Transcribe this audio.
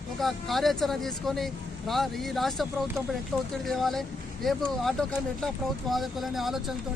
ఒక కార్యాచరణ తీసుకొని ఈ రాష్ట్ర ప్రభుత్వంపై ఎట్లా ఒత్తిడి తేవాలి, రేపు ఆటో కార్మికులు ఎట్లా ప్రభుత్వం ఆదుకోవాలనే ఆలోచనతో.